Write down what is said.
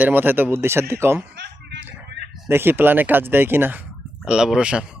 এর মাথায় তো বুদ্ধি সাদ্ধি কম, দেখি প্ল্যানে কাজ দেয় কিনা, আল্লাহ ভরসা।